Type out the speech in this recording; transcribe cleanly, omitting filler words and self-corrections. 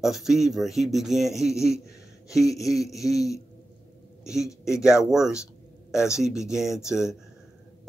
A fever. He began, it got worse as he began to